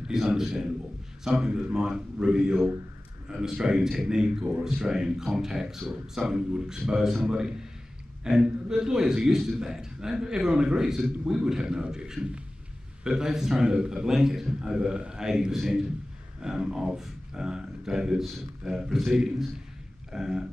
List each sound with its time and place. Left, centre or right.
0.4 s a man's voice: centre
8.2 s a man's voice: centre
20.1 s speech: centre